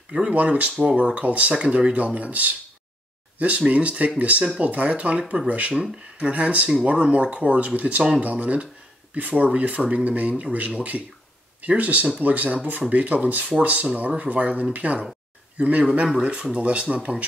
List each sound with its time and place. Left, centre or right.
0.1 s speech: right